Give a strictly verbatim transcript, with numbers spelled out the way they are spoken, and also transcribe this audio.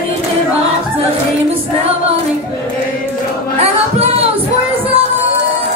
Niet meer wachten, geef me snel wat ik wil. En applaus voor jezelf!